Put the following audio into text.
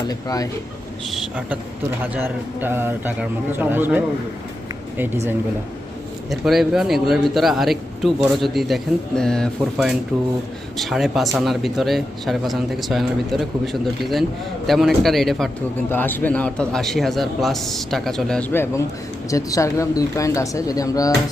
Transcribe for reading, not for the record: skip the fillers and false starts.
তাহলে প্রায় 78,000 টাকার মতো চলে আসবে এই ডিজাইনগুলো। এরপরে এভরিওয়ান, এগুলোর ভিতরে আরেকটু বড় যদি দেখেন, 4.2, 5.5 আনার ভিতরে, 5.5 আনা থেকে 6 আনার ভিতরে খুবই সুন্দর ডিজাইন। তেমন একটা রেটে পার্থক্য কিন্তু আসবে না, অর্থাৎ 80,000 প্লাস টাকা চলে আসবে। এবং যেহেতু 4 গ্রাম 2 পয়েন্ট আছে, যদি আমরা